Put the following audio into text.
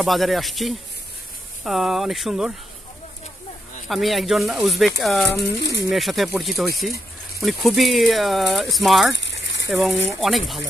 বাজারে আসছি, অনেক সুন্দর। আমি একজন উজবেক মেয়ের সাথে পরিচিত হয়েছি, উনি খুবই স্মার্ট এবং অনেক ভালো।